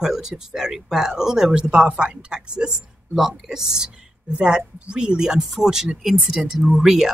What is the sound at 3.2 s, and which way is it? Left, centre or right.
Speech, centre.